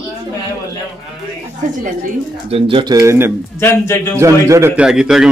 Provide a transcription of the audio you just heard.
झंझट है, झंझट त्यागी त्यागी।